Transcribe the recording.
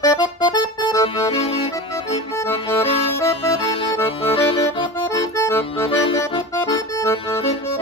(no speech)